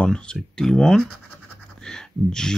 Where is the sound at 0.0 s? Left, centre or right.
Centre.